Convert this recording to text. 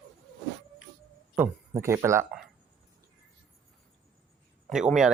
โอเคไปละ นี่โอเมีย